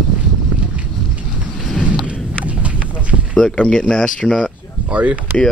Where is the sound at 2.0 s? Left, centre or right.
Right.